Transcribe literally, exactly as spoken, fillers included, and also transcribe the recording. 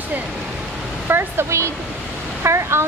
First, we turn on.